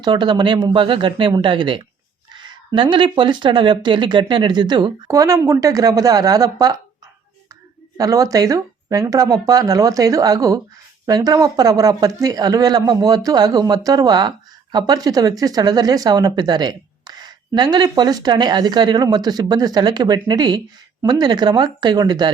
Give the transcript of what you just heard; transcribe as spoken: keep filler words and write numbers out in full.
ತೋಟದ ಮನೆಯ ಮುಂಭಾಗ ಘಟನೆ ಉಂಟಾಗಿದೆ. ನಂಗಲಿ ಪೊಲೀಸ್ ಠಾಣಾ ವ್ಯಾಪ್ತಿಯಲ್ಲಿ ಘಟನೆ ನಡೆದಿದ್ದು, ಕೋನಂಗುಂಟೆ ಗ್ರಾಮದ ರಾಧಪ್ಪ ನಲವತ್ತೈದು, ವೆಂಕಟರಾಮಪ್ಪ ನಲವತ್ತೈದು ಹಾಗೂ ವೆಂಕಟರಾಮಪ್ಪರವರ ಪತ್ನಿ ಅಲುವೇಲಮ್ಮ ಮೂವತ್ತು ಹಾಗೂ ಮತ್ತೋರ್ವ ಅಪರಿಚಿತ ವ್ಯಕ್ತಿ ಸ್ಥಳದಲ್ಲೇ ಸಾವನ್ನಪ್ಪಿದ್ದಾರೆ. ನಂಗಲಿ ಪೊಲೀಸ್ ಠಾಣೆ ಅಧಿಕಾರಿಗಳು ಮತ್ತು ಸಿಬ್ಬಂದಿ ಸ್ಥಳಕ್ಕೆ ಭೇಟಿ ನೀಡಿ ಮುಂದಿನ ಕ್ರಮ ಕೈಗೊಂಡಿದ್ದಾರೆ.